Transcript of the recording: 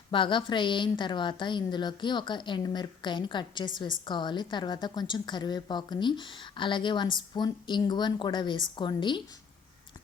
బాగా ఫ్రై అయిన తర్వాత ఇందులోకి ఒక ఎండుమిరపకాయని కట్ చేసి వేసుకోవాలి. తర్వాత కొంచెం కరివేపాకుని, అలాగే 1 స్పూన్ ఇంగువను కూడా వేసుకోండి.